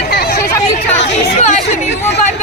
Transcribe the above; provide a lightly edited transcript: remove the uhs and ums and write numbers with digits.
সেসব কিছু আসেনি।